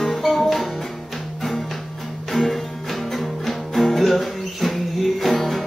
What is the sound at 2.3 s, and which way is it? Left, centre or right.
Music, centre.